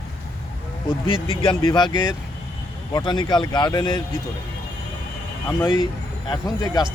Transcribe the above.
উদ্ভিদ বিজ্ঞান বিভাগের বটানিক্যাল গার্ডেনের ভিতরে আমরা এই এখন যে গাছটা।